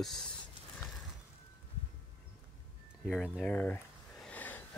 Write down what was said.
Here and there.